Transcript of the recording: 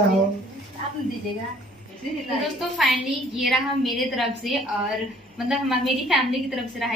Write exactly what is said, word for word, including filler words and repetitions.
आप दीजिएगा। तो दोस्तों फाइनली ये रहा मेरे तरफ से और मतलब हम मेरी फैमिली की तरफ से रहा।